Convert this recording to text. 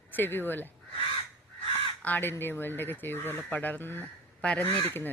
ചെവി പോലെ, ആടിന്റെയും മുയലിന്റെയൊക്കെ ചെവി പോലെ പരന്നിരിക്കുന്ന.